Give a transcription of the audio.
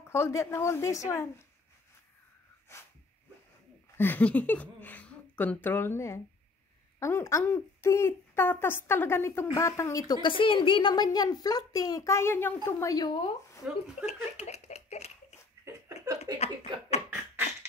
Hold it na, hold this one. Control na eh. Ang titatas talaga nitong batang ito. Kasi hindi naman yan flat eh. Kaya niyang tumayo.